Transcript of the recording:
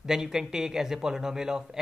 Then you can take as a polynomial of